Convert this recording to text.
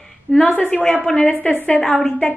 No sé si voy a poner este set ahorita.